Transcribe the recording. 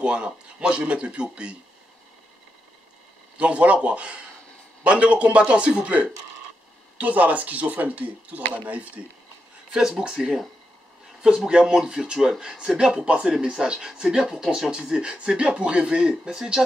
Wana moi, je vais mettre mes pieds au pays. Donc voilà quoi. Bandeko combattant, s'il vous plaît, tozala baschizophrène te, tozala banaïf te. Facebook, c'est rien. Facebook est un monde virtuel. C'est bien pour passer les messages, c'est bien pour conscientiser, c'est bien pour réveiller, mais c'est déjà.